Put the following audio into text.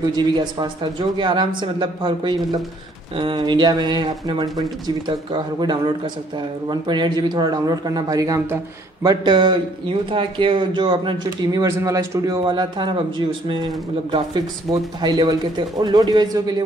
GB के आसपास था, जो कि आराम से मतलब हर कोई मतलब इंडिया में अपने 1.2 GB तक हर कोई डाउनलोड कर सकता है। और 1.8 GB थोड़ा डाउनलोड करना भारी काम था। बट यूँ था कि जो अपना जो टीमी वर्जन वाला स्टूडियो वाला था ना PUBG, उसमें मतलब ग्राफिक्स बहुत हाई लेवल के थे और लो डिवाइसों के लिए।